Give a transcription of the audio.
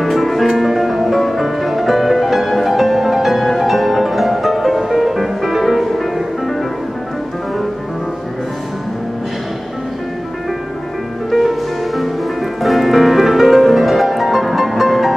(no speech)